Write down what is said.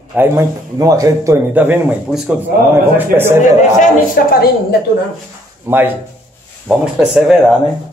Aí mãe não acreditou em mim, tá vendo, mãe? Por isso que eu disse, mãe, vamos perseverar. Isso é nisso que tá fazendo, não é tu não. Mas vamos perseverar, né?